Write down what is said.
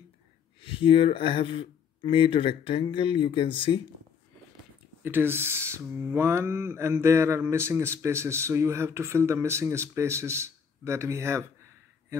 Here I have made a rectangle. You can see it is 1 and there are missing spaces, so you have to fill the missing spaces that we have in.